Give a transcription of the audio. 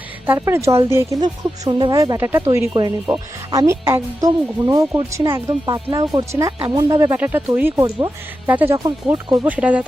তারপরে জল দিয়ে কিন্তু খুব সুন্দরভাবে ব্যাটারটা তৈরি করে নেব। আমি একদম ঘনও করছি না, একদম পাতলাও করছি না, এমনভাবে ব্যাটারটা তৈরি করব যাতে যখন কোট করব সেটা যাতে।